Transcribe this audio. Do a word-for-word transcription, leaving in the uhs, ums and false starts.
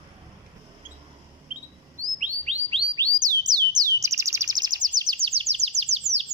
(no speech)